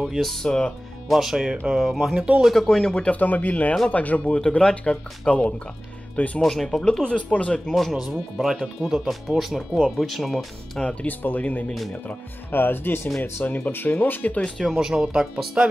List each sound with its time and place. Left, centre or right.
0.0 s speech: centre
0.5 s speech: centre
1.0 s speech: centre
2.1 s speech: right
2.5 s speech: centre
2.9 s speech: left
4.4 s speech: centre
6.4 s speech: centre
7.7 s speech: centre
10.8 s speech: left
11.1 s speech: left
12.4 s speech: left
14.8 s speech: centre